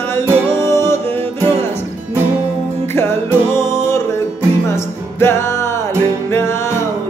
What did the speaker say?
De drogas, nunca lo reprimas, dale una.